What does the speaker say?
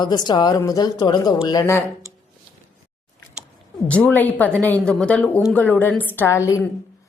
August 6 முதல் தொடங்க உள்ளன. ஜூலை 15 முதல் உங்களுடன் ஸ்டாலின்.